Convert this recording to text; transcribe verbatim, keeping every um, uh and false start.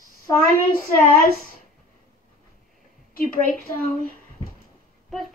Simon says, do breakdown. Where's